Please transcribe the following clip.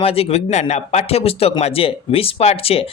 સામાજિક વિજ્ઞાનના પાઠ્યપુસ્તકમાં જે 20 પાઠ છે.